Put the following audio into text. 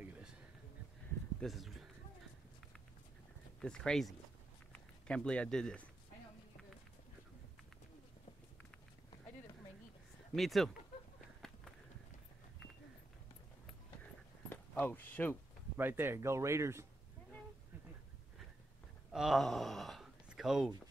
Look at this. This is crazy. Can't believe I did this. I know, me neither. I did it for my niece. Me too. Oh shoot. Right there. Go Raiders. Oh, it's cold.